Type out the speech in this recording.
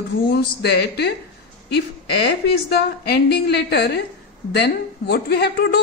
Rules that if F is the ending letter, then what we have to do?